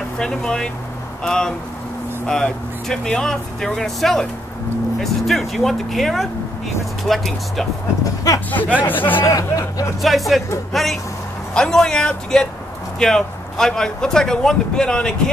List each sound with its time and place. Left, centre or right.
0.2 s speech: centre
8.0 s speech: left
8.5 s speech: left
9.2 s speech: left
10.0 s speech: centre